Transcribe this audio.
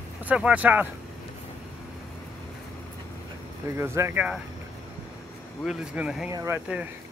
What's up, Watch out? There goes that guy. Willie's gonna hang out right there.